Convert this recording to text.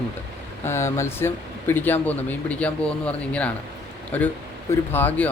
മത്സ്യം പിടിക്കാൻ പോകുന്ന, മീൻ പിടിക്കാൻ പോകുമെന്ന് പറഞ്ഞാൽ ഇങ്ങനെയാണ് ഒരു ഭാഗ്യമാണ്.